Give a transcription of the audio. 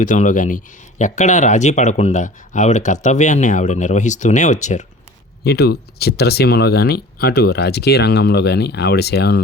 జీవితంలో కానీ ఎక్కడా రాజీ పడకుండా ఆవిడ కర్తవ్యాన్ని ఆవిడ నిర్వహిస్తూనే వచ్చారు. ఇటు చిత్రసీమలో కానీ అటు రాజకీయ రంగంలో కానీ ఆవిడ సేవలను.